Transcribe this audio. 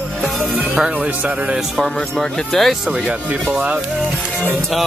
Apparently Saturday is Farmer's Market Day, so we got people out in town.